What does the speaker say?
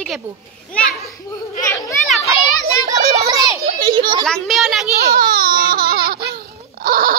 Ke pu. Langme o nangji.